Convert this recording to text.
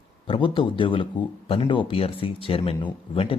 ప్రభుత్వ ఉద్యోగులకు 12వ పీఆర్సీ చైర్మన్ను వెంటనే.